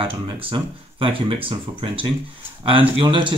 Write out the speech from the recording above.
On Mixam. Thank you, Mixam, for printing. And you'll notice